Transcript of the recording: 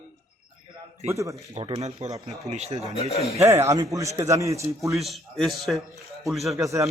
হতে পারে। ঘটনার পর আপনি পুলিশকে জানিয়েছেন? হ্যাঁ, আমি পুলিশকে জানিয়েছি, পুলিশ এসছে, পুলিশের কাছে আমি।